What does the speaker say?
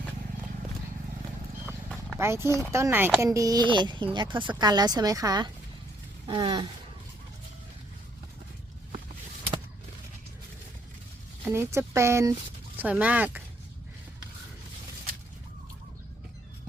ไปที่ต้นไหนกันดีถึงยักษ์ทศกัณฐ์แล้วใช่ไหมคะ อันนี้จะเป็นสวยมาก